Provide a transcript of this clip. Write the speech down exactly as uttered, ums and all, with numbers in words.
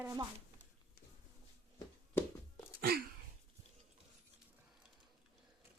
Mahdu.